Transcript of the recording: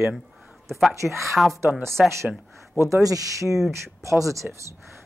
gym, the fact you have done the session, well, those are huge positives.